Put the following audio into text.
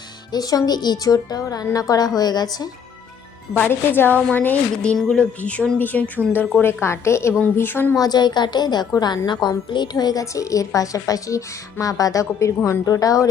এর সঙ্গে ইঁচড়টাও রান্না করা হয়ে গেছে। বাড়িতে যাওয়া মানেই দিনগুলো ভীষণ ভীষণ সুন্দর করে কাটে এবং ভীষণ মজায় কাটে। দেখো রান্না কমপ্লিট হয়ে গেছে। এর পাশাপাশি মা বাঁধাকপির ঘন্টটাও।